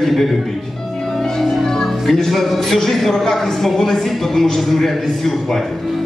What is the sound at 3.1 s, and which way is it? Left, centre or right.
A woman's voice, centre.